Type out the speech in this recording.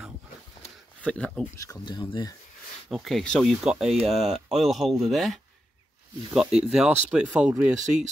Flick that. Oh, it's gone down there. Okay, so you've got a oil holder there. You've got they are split fold rear seats.